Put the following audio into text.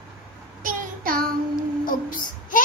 Ding dong. Oops. Hey.